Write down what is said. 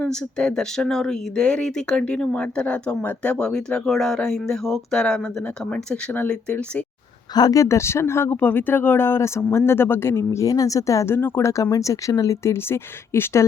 ಅನಿಸುತ್ತೆ? ದರ್ಶನ್ ಅವರು ಇದೇ ರೀತಿ ಕಂಟಿನ್ಯೂ ಮಾಡ್ತಾರಾ ಅಥವಾ ಮತ್ತೆ ಪವಿತ್ರ ಗೌಡ ಅವರ ಹಿಂದೆ ಹೋಗ್ತಾರಾ ಅನ್ನೋದನ್ನು ಕಮೆಂಟ್ ಸೆಕ್ಷನಲ್ಲಿ ತಿಳಿಸಿ. ಹಾಗೆ ದರ್ಶನ್ ಹಾಗೂ ಪವಿತ್ರ ಗೌಡ ಅವರ ಸಂಬಂಧದ ಬಗ್ಗೆ ನಿಮ್ಗೆ ಏನು ಅನಿಸುತ್ತೆ ಅದನ್ನು ಕೂಡ ಕಮೆಂಟ್ ಸೆಕ್ಷನಲ್ಲಿ ತಿಳಿಸಿ. ಇಷ್ಟೆಲ್ಲ.